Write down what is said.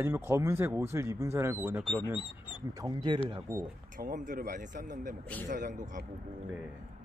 아니면 검은색 옷을 입은 사람을 보거나 그러면 좀 경계를 하고. 경험들을 많이 쌓는데 뭐 공사장도 가보고. 네.